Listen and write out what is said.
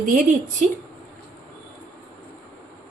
দিয়ে দিচ্ছি।